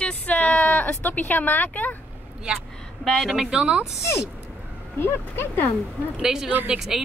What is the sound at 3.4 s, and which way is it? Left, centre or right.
Speech, centre.